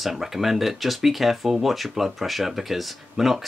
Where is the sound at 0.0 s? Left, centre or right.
Centre.